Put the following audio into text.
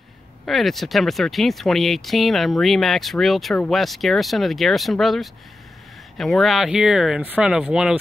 All right, it's September 13th, 2018. I'm RE/MAX Realtor Wes Garrison of the Garrison Brothers, and we're out here in front of